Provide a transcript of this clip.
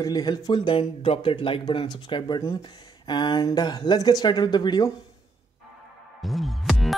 Really helpful, then drop that like button and subscribe button, and let's get started with the video.